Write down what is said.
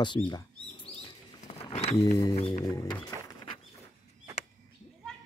같습니다. 예.